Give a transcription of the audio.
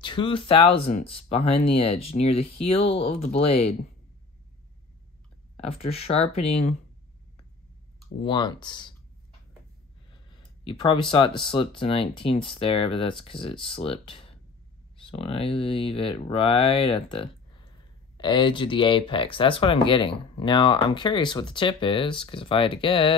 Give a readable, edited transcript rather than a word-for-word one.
2 thousandths behind the edge, near the heel of the blade, after sharpening once. You probably saw it to slip to 19ths there, but that's because it slipped. So when I leave it right at the edge of the apex, that's what I'm getting. Now, I'm curious what the tip is, because if I had to guess,